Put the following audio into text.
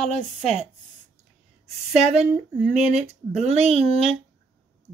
Sets. 7-minute bling.